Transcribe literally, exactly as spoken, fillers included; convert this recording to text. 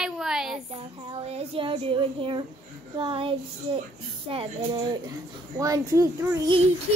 I was. What the hell is you doing here? Five, six, seven, eight. One, two, three.